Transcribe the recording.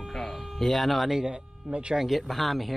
Come. Yeah, I know. I need to make sure I can get behind me here.